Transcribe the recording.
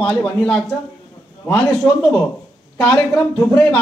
उहाँले भन्ने लाग्छ। उहाँले सोध्नुभयो कार्यक्रम थुप्रै।